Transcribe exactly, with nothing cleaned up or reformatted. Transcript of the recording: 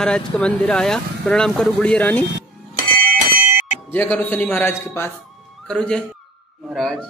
महाराज का मंदिर आया, प्रणाम करो गुड़िया रानी, जय करो शनि महाराज के पास, करो जय महाराज।